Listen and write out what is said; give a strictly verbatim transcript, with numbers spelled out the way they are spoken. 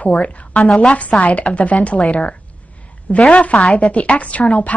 Port on the left side of the ventilator. Verify that the external power